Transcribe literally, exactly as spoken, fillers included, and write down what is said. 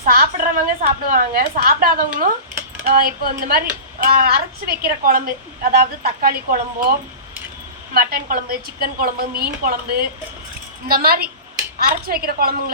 சாப்பிட்றவங்க சாப்பிடுவாங்க, சாப்பிடாதவங்களும் இப்போ இந்த மாதிரி அரைச்சி வைக்கிற குழம்பு, அதாவது தக்காளி குழம்போ, மட்டன் குழம்பு, சிக்கன் குழம்பு, மீன் குழம்பு, இந்த மாதிரி அரைச்சி வைக்கிற குழம்புங்களை.